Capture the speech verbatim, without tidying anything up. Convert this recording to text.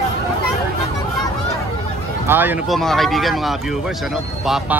Ah, yun po mga kaibigan, mga viewers, ano, papa.